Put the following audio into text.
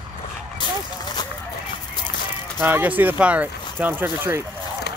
All right, go see the pirate. Tell him trick or treat.